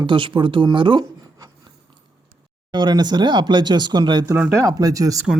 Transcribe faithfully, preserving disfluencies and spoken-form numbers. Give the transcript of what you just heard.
సంతోషపడుతూ ఉన్నారు. ఎవరైనా సరే అప్లై చేసుకుని రైతులు ఉంటే అప్లై చేసుకోండి.